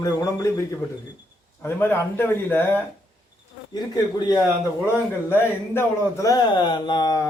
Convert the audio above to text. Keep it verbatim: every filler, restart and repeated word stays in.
நம்முடைய உடம்புலையும் பிரிக்கப்பட்டிருக்கு. அதே மாதிரி அண்டவெளியில் இருக்கக்கூடிய அந்த உலகங்களில் எந்த உலகத்தில் நான்.